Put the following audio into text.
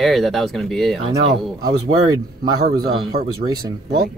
That that was going to be it. I know. Like, I was worried. My heart was racing. Well,